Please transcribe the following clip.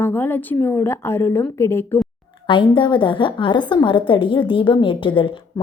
மகாலட்சுமியோட அருளும் கிடைக்கும். ஐந்தாவதாக அரச மரத்தடியில் தீபம் ஏற்றுதல்.